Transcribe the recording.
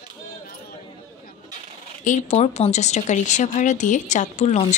এরপর 50 টাকা রিক্সা ভাড়া দিয়ে চাঁদপুর লঞ্চ।